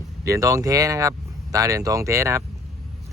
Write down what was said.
เหรียญทองแท้นะครับ ตาเหรียญทองแท้นะครับ